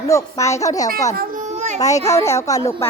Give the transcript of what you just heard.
ลูกไปเข้าแถวก่อน ไปเข้าแถวก่อนลูกไป